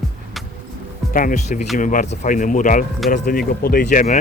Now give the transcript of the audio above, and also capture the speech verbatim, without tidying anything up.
Tam jeszcze widzimy bardzo fajny mural. Zaraz do niego podejdziemy.